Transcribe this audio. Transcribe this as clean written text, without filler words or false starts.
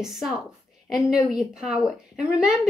Yourself and know your power. And remember,